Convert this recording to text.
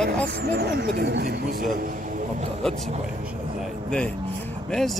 Dat ass net onbedéngt déi Musel op der lëtzebuergescher Säit, nee, mä.